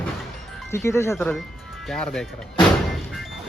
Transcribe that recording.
ती किती क्षेत्रात आहे? ते अर्धा एकरात.